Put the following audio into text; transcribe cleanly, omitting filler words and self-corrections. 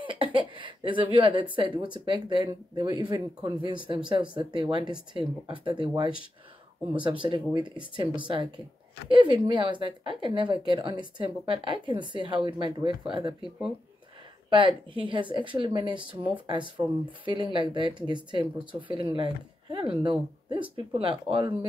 There's a viewer that said back then they were even convinced themselves that they want isithembu after they watched uMusa Mseleku with isithembu sakhe. Even me, I was like, I can never get on isithembu, but I can see how it might work for other people. But he has actually managed to move us from feeling like that in isithembu to feeling like, hell no, these people are all.